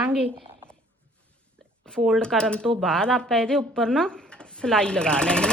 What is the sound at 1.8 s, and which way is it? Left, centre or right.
Speech, centre.